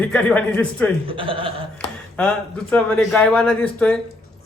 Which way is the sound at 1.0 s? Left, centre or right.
Centre.